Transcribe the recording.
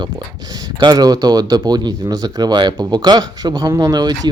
Капот. Каже, ото от дополнительно закриває по боках, щоб говно не летіло.